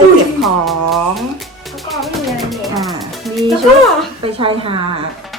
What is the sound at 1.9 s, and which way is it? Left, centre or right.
Music, centre.